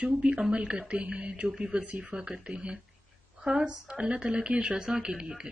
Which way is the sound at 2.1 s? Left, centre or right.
Right.